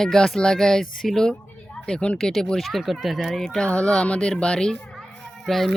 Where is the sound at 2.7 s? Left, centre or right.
Centre.